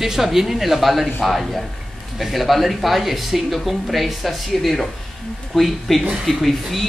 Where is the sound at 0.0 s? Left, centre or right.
Centre.